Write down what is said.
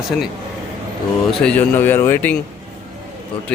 আসেনি, তো সেই জন্য we are waiting. তো।